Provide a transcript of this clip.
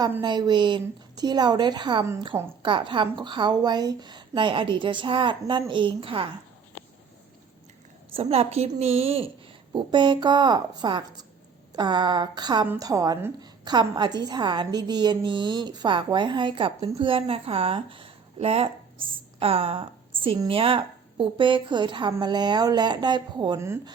รรมนายเวรที่เราได้ทำของกระทำกับเขาไว้ในอดีตชาตินั่นเองค่ะ สำหรับคลิปนี้ปูเป้ก็ฝาก คำถอนคำอธิษฐานดีๆอันนี้ฝากไว้ให้กับเพื่อนๆนะคะ และ สิ่งนี้ปูเป้เคยทำมาแล้วและได้ผล